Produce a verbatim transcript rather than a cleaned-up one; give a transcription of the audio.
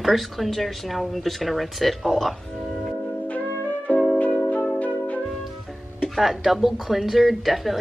First cleanser, so now I'm just gonna rinse it all off. That double cleanser definitely